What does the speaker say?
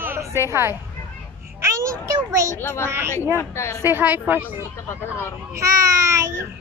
Say hi. I need to wait. Yeah, say hi first. Hi.